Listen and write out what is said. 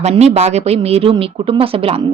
అవన్నీ బాగైపోయి మీరు మీ కుటుంబ సభ్యులు.